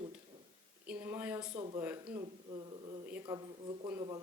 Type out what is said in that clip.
І немає особи, ну, яка б виконувала.